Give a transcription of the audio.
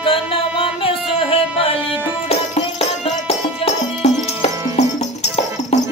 कनवा में सोहे बाली, दूरा के लगत जाली।